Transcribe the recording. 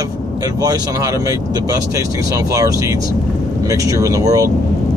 Advice on how to make the best tasting sunflower seeds mixture in the world.